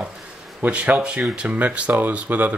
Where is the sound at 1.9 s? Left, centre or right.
Right.